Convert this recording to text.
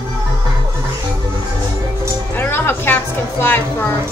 I don't know how cats can fly far.